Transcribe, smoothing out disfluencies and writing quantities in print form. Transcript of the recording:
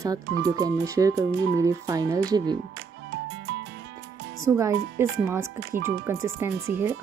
साथ वीडियो के एंड में शेयर करूँगी मेरे final review. So guys, इस मास्क की जो कंसिस्टेंसी है।